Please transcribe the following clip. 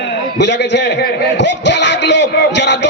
বোঝা গেছে? খুব চালাক লোক যারা।